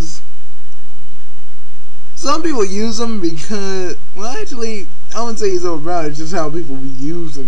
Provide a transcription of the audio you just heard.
Some people use him because, well, actually, I wouldn't say he's overpowered. It's just how people use him.